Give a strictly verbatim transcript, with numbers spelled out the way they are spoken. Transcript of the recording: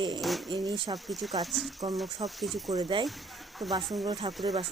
ইনি সব কিছু কাজকর্ম সব কিছু করে দেয়। তো বাসনগুলো ঠাকুরের বাসন।